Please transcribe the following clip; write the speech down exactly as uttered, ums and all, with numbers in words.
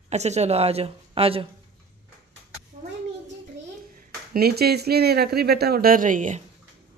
अच्छा चलो आ जाओ, आ जाओ। नीचे इसलिए नहीं रख रही बेटा, वो डर रही है।